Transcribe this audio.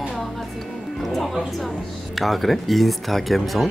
와가지고 엄청 좋아. 아, 그래? 인스타 갬성?